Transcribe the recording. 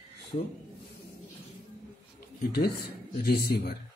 So it is receiver.